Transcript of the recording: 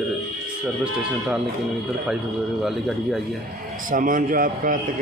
Service station था, लेकिन इधर फायर ब्रिगेड वाली गाड़ी भी आई है। सामान जो आपका।